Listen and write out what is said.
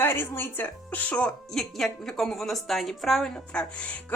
Різниця, що, в якому воно стані, правильно? Правильно.